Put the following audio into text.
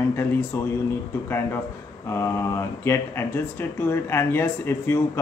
Mentally, so you need to kind of get adjusted to it. And yes, if you